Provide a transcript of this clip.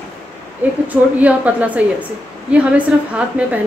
एक छोट ये और पतला सा ही है ऐसे, ये हमें सिर्फ हाथ में पहनना।